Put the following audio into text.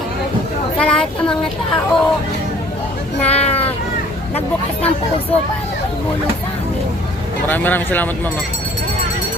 Sa lahat ng mga tao na nagbukas ng puso para tumulong sa amin. Maraming maraming salamat, ma'am.